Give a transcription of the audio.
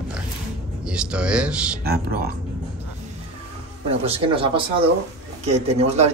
Y esto es la proa. Bueno, pues es que nos ha pasado que tenemos la